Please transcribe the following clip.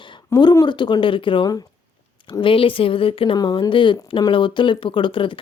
முறுமுறுத்து கொண்டு இருக்கிறோம். வேலை செய்வதற்கு நம்ம வந்து நம்மளை ஒத்துழைப்பு கொடுக்கறது.